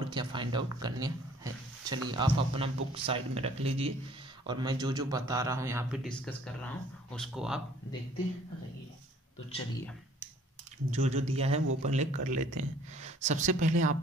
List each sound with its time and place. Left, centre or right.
0.0 s speech: centre
6.0 s speech: centre
10.9 s a woman's voice: centre